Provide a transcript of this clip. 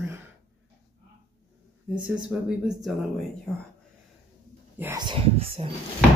This is what we was dealing with, y'all. Yes, so.